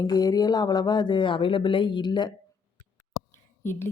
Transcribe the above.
எங்கள் ஏரியாவில் அவ்வளோவா அது அவைலபிளே இல்லை. இட்லி.